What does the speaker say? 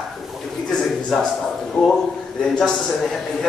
It is a disaster. اللي هو the injustice.